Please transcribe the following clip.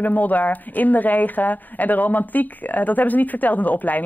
De modder, in de regen. En de romantiek, dat hebben ze niet verteld in de opleiding.